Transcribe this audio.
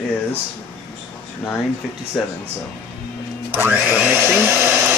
Is 9:57, so we're going to start mixing.